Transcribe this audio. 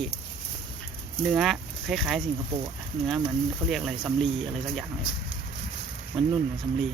เนื้อคล้ายๆสิงคโปร์อะเนื้อเหมือนเขาเรียกอะไรสำลีอะไรสักอย่างเลย เหมือนนุ่นเหมือนสำลี